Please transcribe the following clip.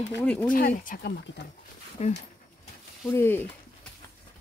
우리 잠깐만 기다려. 응. 우리.